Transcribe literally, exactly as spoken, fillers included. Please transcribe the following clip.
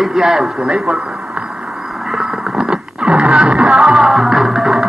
किया है उसको नहीं पड़ता।